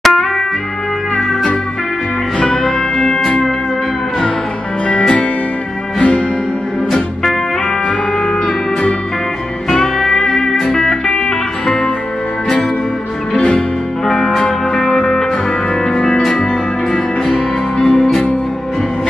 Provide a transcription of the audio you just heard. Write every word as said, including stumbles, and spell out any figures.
(no speech)